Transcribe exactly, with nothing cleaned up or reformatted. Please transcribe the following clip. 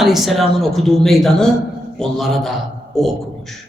Aleyhisselam'ın okuduğu meydanı onlara da o okumuş.